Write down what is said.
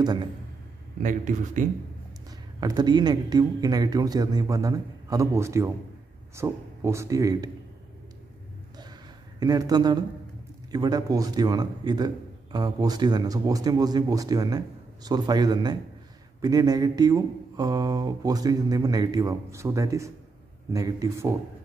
തന്നെ -15. അടുത്തത് ഈ നെഗറ്റീവും ഈ നെഗറ്റീവും ചേർന്ന് കഴിയുമ്പോൾ എന്താണ്? അത് പോസിറ്റീവ് ആവും. സോ +8. ഇനി അടുത്ത എന്താണ്? ഇവിടെ പോസിറ്റീവാണ്, ഇത് പോസിറ്റീവ് തന്നെ. So positive positive positive തന്നെ. സോ അത് 5 തന്നെ. പിന്നെ നെഗറ്റീവും പോസിറ്റീവും ചേർന്ന് കഴിയുമ്പോൾ നെഗറ്റീവ് ആവും. So that is -4.